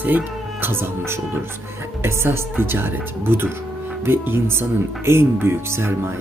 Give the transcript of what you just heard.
Kazanmış oluruz. Esas ticaret budur ve insanın en büyük sermayesi.